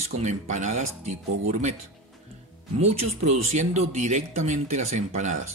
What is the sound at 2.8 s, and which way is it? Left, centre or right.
Speech, centre.